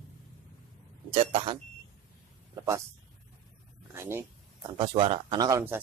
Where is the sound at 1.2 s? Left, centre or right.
Right.